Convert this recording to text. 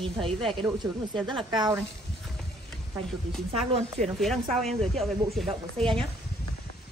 Nhìn thấy về cái độ trớn của xe rất là cao này. Phanh cực kỳ chính xác luôn. Chuyển sang phía đằng sau em giới thiệu về bộ chuyển động của xe nhé.